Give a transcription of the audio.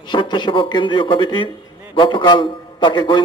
স্বেচ্ছাসেবক কেন্দ্রীয় কমিটির গতকাল তাকে।